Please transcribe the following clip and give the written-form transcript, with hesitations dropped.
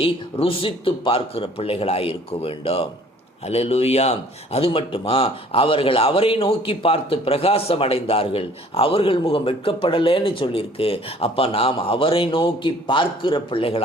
ருசித்து பார்க்கிற பிள்ளைகளாய் இருக்க வேண்டும். அல்லேலூயா. அது மட்டுமா, அவர்கள் அவரை நோக்கி பார்த்து பிரகாசம் அடைந்தார்கள், அவர்கள் முகம் வெட்கப்படலேன்னு சொல்லியிருக்கு. அப்ப நாம் அவரை நோக்கி பார்க்கிற பிள்ளைகள்.